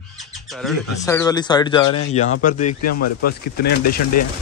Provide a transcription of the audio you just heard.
Parrot इस side वाली side जा रहे हैं, यहाँ पर देखते हैं हमारे पास कितने अंडे शंडे हैं।